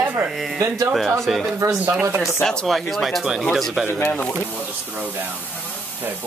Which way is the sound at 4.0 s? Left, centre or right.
Left.